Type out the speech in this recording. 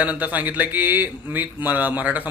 त्यानंतर सांगितलं की मी मराठा.